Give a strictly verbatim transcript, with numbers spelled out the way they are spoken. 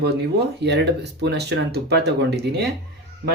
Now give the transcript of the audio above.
ನೀವು ಎರಡು ಸ್ಪೂನಷ್ಟು ನಾನು ತುಪ್ಪ ತಗೊಂಡಿದ್ದೀನಿ.